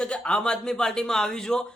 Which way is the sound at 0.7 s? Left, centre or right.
Centre.